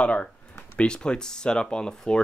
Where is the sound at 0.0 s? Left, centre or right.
Centre.